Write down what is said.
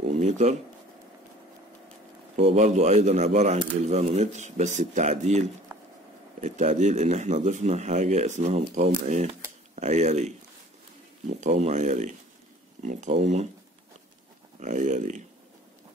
اوميتر هو برضو أيضا عبارة عن جلفانومتر، بس التعديل ان إحنا ضفنا حاجة اسمها مقاومة إيه؟ عيارية، مقاومة عيارية، مقاومة عيارية.